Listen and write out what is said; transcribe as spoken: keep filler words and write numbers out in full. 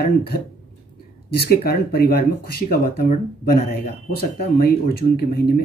घर जिसके कारण परिवार में खुशी का वातावरण बना रहेगा। हो सकता है मई और जून के महीने में।